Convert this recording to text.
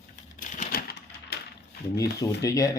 มีสูตรเยอะแยะ